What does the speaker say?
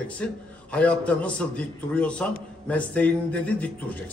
Hayatta nasıl dik duruyorsan mesleğinde de dik duracaksın.